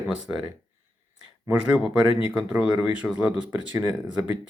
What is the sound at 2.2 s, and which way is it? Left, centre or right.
Speech, centre.